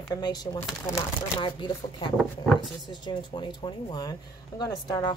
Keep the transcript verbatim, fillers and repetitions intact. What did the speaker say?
Information wants to come out for my beautiful Capricorns. This is June twenty twenty-one. I'm going to start off.